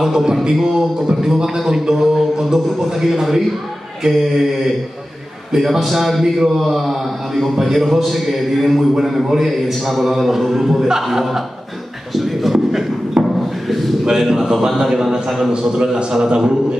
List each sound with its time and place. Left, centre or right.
0.0 s mantra: centre
1.0 s a man's voice: centre
1.9 s mantra: centre
4.0 s a man's voice: centre
9.0 s mantra: centre
9.5 s a man's voice: centre
13.4 s a sound: centre
14.0 s mantra: centre
15.2 s a man's voice: centre
15.5 s a man's voice: right